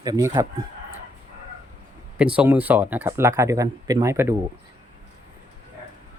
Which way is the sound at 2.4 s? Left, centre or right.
Centre.